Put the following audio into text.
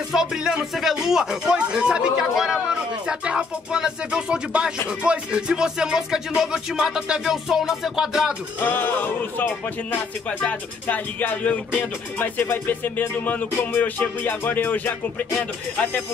Sol brilhando, cê vê lua. Pois sabe que agora, mano, se a terra for plana, cê vê o sol de baixo. Pois se você mosca de novo, eu te mato até ver o sol nascer quadrado. Ah, o sol pode nascer quadrado, tá ligado, eu entendo. Mas cê vai percebendo, mano, como eu chego e agora eu já compreendo. Até